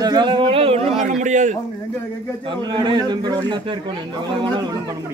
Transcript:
ஒன்றும் பண்ண முடியாது. தமிழ்நாடே நம்பர் 1 தான் இருக்கணும். எந்த வேலை போனாலும் ஒன்றும் பண்ண முடியாது.